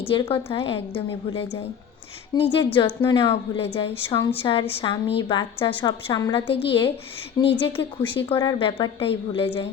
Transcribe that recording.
নিজের কথা একদমই ভুলে যাই, নিজের যত্ন নেওয়া ভুলে যাই। সংসার, স্বামী, বাচ্চা সব সামলাতে গিয়ে নিজেকে খুশি করার ব্যাপারটাই ভুলে যাই।